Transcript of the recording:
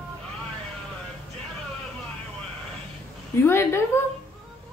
You ain't devil?